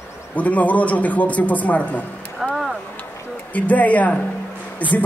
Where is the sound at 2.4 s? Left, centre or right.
Centre.